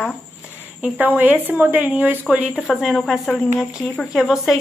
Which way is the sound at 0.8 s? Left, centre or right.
Right.